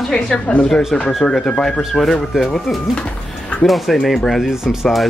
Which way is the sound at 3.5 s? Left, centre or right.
Left.